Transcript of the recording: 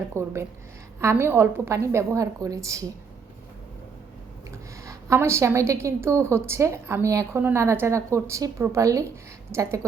করবেন। আমি অল্প পানি ব্যবহার করেছি। আমার সেমাইটা কিন্তু হচ্ছে, আমি এখনও নাড়াচাড়া করছি প্রপারলি, যাতে করে।